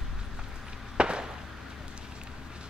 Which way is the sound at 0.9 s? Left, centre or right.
Right.